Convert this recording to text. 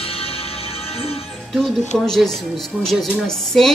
Tudo com Jesus. Com Jesus nós sempre.